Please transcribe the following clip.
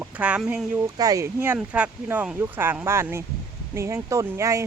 ขามแห่งอยู่ใกล้เฮียนคักพี่น้องอยู่ข้างบ้านนี่ นี่แห่งต้นใหญ่